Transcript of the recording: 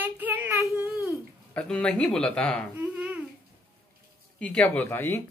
थे नहीं। अरे तुम नहीं बोला था। ये क्या बोला था? ये?